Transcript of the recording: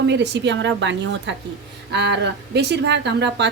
Recipe আমরা বানিয়েও থাকি। আর বেশিরভাগ আমরা।